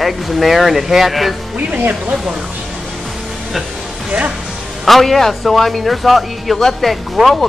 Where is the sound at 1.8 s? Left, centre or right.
Right.